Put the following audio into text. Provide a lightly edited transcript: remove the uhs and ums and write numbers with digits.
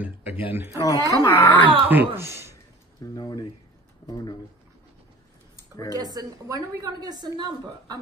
Again. Oh, come on! Noni. Oh no. We're guessing. When are we going to guess the number?